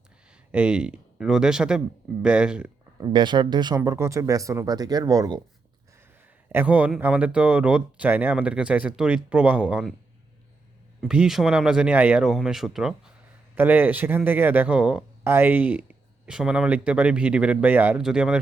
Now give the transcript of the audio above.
এই রোধের সাথে ব্যাসার্ধের সম্পর্ক হচ্ছে ব্যস্তানুপাতিকের বর্গ। এখন আমাদের তো রোধ চাই না, আমাদেরকে চাইছে তড়িৎ প্রবাহ। ভি সমান আমরা জানি আই আর, ওহমের সূত্র। তাহলে সেখান থেকে দেখো, আই সমান আমরা লিখতে পারি V divided by আর। যদি আমাদের